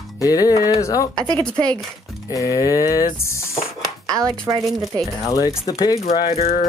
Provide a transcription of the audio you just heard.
It is, oh. I think it's a pig. It's Alex riding the pig. Alex the Pig Rider.